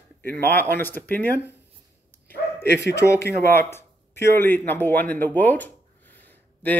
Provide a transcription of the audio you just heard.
In my honest opinion, if you're talking about purely number one in the world,